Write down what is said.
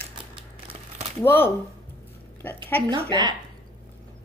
Whoa. That texture. Not bad.